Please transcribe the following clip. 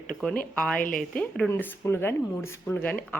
పెట్టుకొని ఆయిల్ అయితే 2 స్పూన్లు కానీ 3 స్పూన్లు కానీ.